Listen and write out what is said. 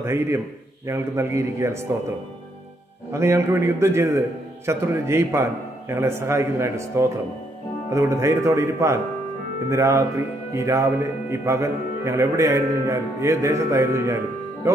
ധൈര്യം ഞങ്ങൾക്ക് നൽകിയിരിക്കാൻ സ്തോത്രം. അങ്ങ് ഞങ്ങൾക്ക് വേണ്ടി യുദ്ധം ചെയ്തത് ശത്രുവിനെ ജയിപ്പാൻ ഞങ്ങളെ സഹായിക്കുന്നതിനായിട്ട് സ്തോത്രം. അതുകൊണ്ട് ധൈര്യത്തോടെ ഇരിപ്പാൻ ഇന്ന് രാത്രി, ഈ രാവിലെ, ഈ പകൽ ഞങ്ങൾ എവിടെയായിരുന്നു കഴിഞ്ഞാലും, ഏത് ദേശത്തായിരുന്നു കഴിഞ്ഞാലും,